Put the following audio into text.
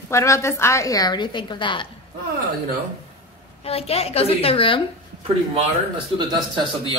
What about this art here? What do you think of that? Oh, you know. I like it. It goes with the room. Pretty modern. Let's do the dust test of the